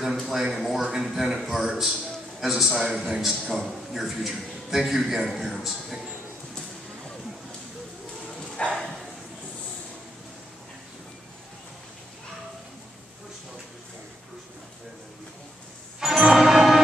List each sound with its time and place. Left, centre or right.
0.3 s a man's voice: centre
8.6 s a sound: centre
16.0 s music: centre